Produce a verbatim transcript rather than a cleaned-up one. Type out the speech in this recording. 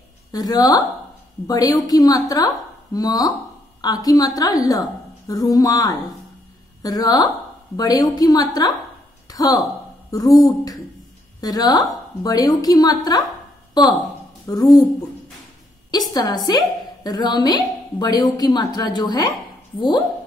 र बड़े उ की मात्रा म, आ की मात्रा ल, रुमाल। र बड़े उ की मात्रा ठ, रूठ। र बड़े उ की मात्रा प, रूप। इस तरह से र में बड़े उ की मात्रा जो है वो।